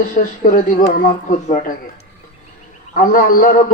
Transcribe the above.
শেষ করে দিব আমার খুতবাটাকে। আমরা আল্লাহ।